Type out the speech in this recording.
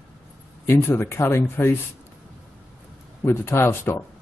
into the cutting piece with the tailstock.